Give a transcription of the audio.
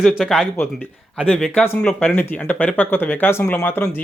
వచ్చాక ఆగిపోతుంది. అదే వికాసంలో పరిణితి అంటే పరిపక్వత వికాసంలో మాత్రం.